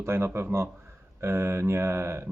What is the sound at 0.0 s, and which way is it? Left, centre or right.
Speech, right.